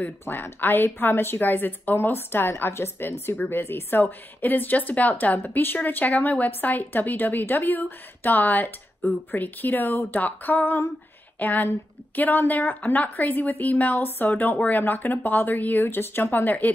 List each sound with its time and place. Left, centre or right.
0.2 s a woman's voice: left